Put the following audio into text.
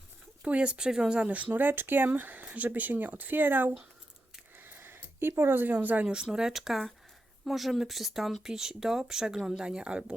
Tu jest przywiązany sznureczkiem, żeby się nie otwierał. I po rozwiązaniu sznureczka możemy przystąpić do przeglądania albumu.